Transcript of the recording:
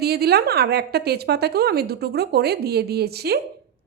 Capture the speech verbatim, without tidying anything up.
দিয়ে দিলাম, আর একটা তেজপাতাকেও আমি দুটুকরো করে দিয়ে দিয়েছি।